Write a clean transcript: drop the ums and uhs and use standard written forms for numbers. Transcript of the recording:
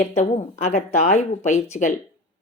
உயர்த்தவும் அகத்தாய்வு பயிற்சிகள்.